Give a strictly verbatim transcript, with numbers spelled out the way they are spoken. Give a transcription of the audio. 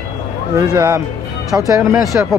Dus uh, ik zou tegen de mensen zeggen,